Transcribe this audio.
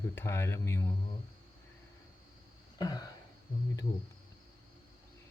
สุดท้ายแล้วมิว ไม่ถูก